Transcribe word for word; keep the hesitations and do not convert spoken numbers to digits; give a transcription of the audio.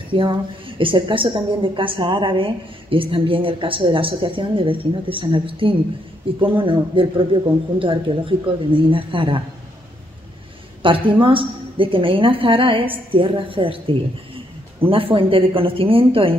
Es el caso también de Casa Árabe y es también el caso de la Asociación de Vecinos de San Agustín y, cómo no, del propio conjunto arqueológico de Medina Azahara. Partimos de que Medina Azahara es tierra fértil, una fuente de conocimiento en